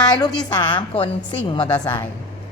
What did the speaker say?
รูปที่สามคนซิ่งมอเตอร์ไซค์